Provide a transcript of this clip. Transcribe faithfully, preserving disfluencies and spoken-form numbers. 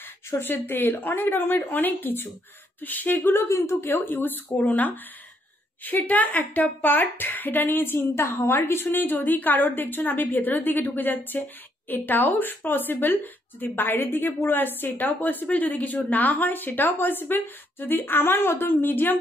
সর্ষের তেল, অনেক রকমের অনেক কিছু, তো সেগুলো কিন্তু কেউ ইউজ করো না। সেটা একটা পার্ট, এটা নিয়ে চিন্তা হওয়ার কিছু নেই। যদি কারোর দেখছো নাভি ভেতরের দিকে ঢুকে যাচ্ছে, এটাও পসিবল। যদি বাইরের দিকে পুরো আসছে, এটাও পসিবল। যদি কিছু না হয় সেটাও পসিবল। যদি আমার মতো মিডিয়াম।